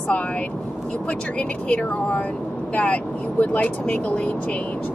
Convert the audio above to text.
Side, you put your indicator on that you would like to make a lane change.